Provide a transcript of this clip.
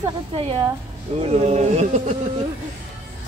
Sakit sa'yo? Ulo.